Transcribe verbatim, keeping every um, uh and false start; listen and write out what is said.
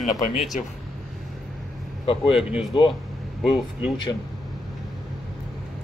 Пометив, в какое гнездо был включен.